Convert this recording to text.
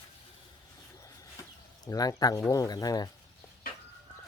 กำลังตั้งวงกันทั้งนั้น